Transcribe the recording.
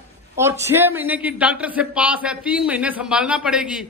और 6 महीने की डॉक्टर से पास है, 3 महीने संभालना पड़ेगी।